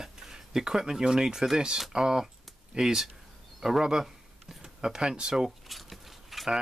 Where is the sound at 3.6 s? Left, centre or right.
Centre.